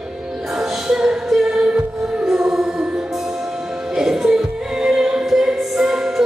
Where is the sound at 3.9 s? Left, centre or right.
Centre.